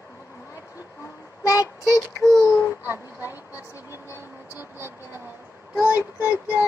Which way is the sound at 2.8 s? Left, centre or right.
Right.